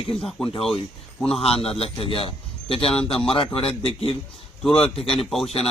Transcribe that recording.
देखील झाकून ठेवावी, म्हणून हा अंदाज लक्षात घ्या. त्याच्यानंतर मराठवाड्यात देखील तुरळक ठिकाणी पाऊस येणार.